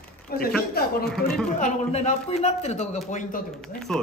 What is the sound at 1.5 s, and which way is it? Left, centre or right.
Speech, left.